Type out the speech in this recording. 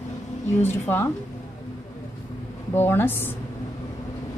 Used for bonus.